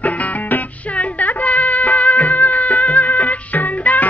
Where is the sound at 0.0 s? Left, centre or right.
Left.